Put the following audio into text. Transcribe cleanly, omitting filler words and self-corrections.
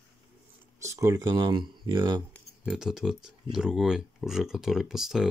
Сколько нам я этот вот другой уже, который поставил.